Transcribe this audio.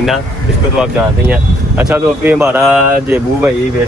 ना, इसको तो आप जानते ही हैं। अच्छा, तो अभी हमारा जेबू भाई वेट।